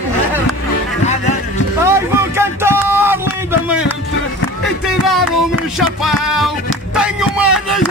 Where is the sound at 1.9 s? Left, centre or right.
Centre.